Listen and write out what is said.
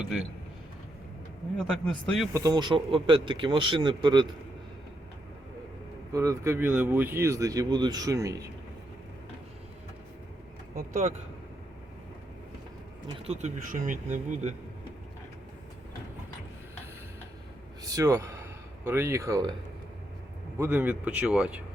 Люди. Ну, я так не стою, потому що опять-таки машини перед кабіною будуть їздити і будуть шуміти. Отак. Ніхто тобі шуміть не буде. Все, приїхали. Будемо відпочивати.